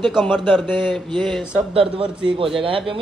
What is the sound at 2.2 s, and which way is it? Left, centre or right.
Speech, centre.